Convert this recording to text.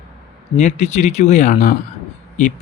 ഞെട്ടിച്ചിരിക്കുകയാണ്.